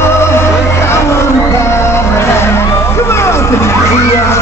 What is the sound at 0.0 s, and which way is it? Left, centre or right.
Music, left.